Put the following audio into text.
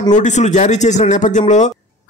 నోటీసులు జారీ చేసిన నేపథ్యంలో.